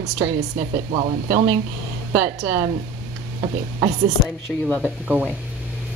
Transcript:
Trying to sniff it while I'm filming, but okay, Isis, I'm sure you love it, but go away.